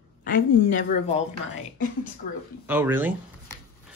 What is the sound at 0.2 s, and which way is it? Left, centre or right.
Speech, left.